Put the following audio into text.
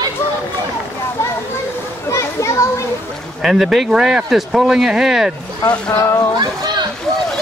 And the big raft is pulling ahead. Uh-oh.